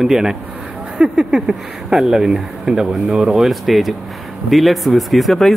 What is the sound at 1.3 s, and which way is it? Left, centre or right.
Speech, centre.